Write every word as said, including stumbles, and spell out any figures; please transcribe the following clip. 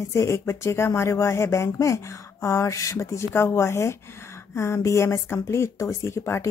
से एक बच्चे का हमारे हुआ है बैंक में और भतीजी का हुआ है B M S complete, तो इसी की पार्टी।